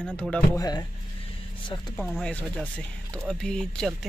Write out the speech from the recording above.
ना थोड़ा वो है, सख्त पाँव है, इस वजह से। तो अभी चलते।